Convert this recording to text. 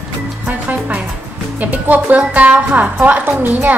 ค่อยๆไป อย่าไปกลัวเปลืองกาวค่ะ เพราะว่าตรงนี้เนี่ย